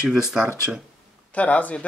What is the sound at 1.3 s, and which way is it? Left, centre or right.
Speech, left.